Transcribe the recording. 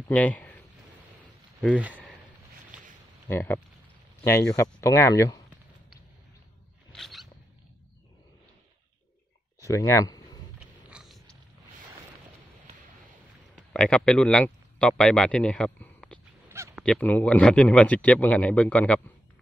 ใหญ่ เฮ้ย เนี่ยครับ ใหญ่อยู่ครับ ตัวงามอยู่ สวยงาม ไปครับ ไปลุ้นหลังต่อไปบาดที่นี่ครับ เก็บหนูก่อนบาดที่นี่ ว่าสิเก็บเบิ่งอันไหนเบิ่งก่อนครับ